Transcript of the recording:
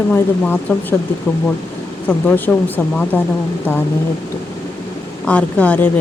മാത്രം ശ്രദ്ധിക്കുമ്പോൾ സന്തോഷവും സമാധാനവും താനേ എത്തും. ആർക്ക് ആരെ.